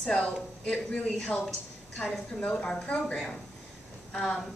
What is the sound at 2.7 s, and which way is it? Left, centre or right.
Speech, centre.